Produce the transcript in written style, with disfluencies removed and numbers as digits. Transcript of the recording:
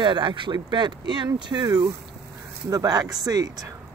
Actually bent into the back seat.